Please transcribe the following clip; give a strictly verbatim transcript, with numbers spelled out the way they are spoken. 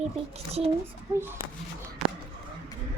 Bebekçiğimiz. Uy.